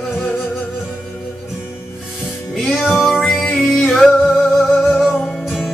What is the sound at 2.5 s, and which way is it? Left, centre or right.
Music, centre.